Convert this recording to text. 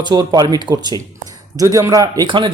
বছর পারমিট করছে। যদি আমরা এখানে